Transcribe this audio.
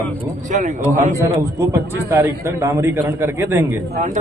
तो हम सर उसको 25 तारीख तक डामरीकरण करके देंगे।